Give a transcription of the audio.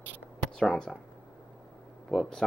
Surround sound. Well, sound.